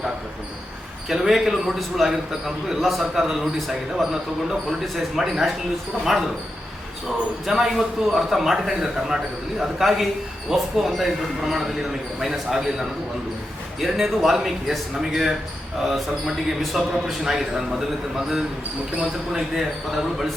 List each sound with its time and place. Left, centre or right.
1.1 s a man's voice: centre
7.4 s a man's voice: centre
13.7 s a man's voice: centre
18.9 s a man's voice: centre